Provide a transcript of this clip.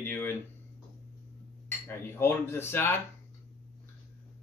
Doing. All right, you hold it to the side.